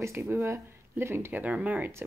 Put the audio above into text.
Obviously we were living together and married, so.